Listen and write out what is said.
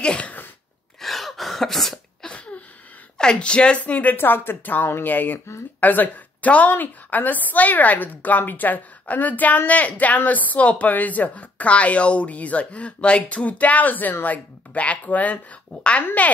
I was like, I just need to talk to Tony. I was like, Tony, on the sleigh ride with Gumby Jack, on the down the slope of his hill, coyotes, like 2000, like back when I met.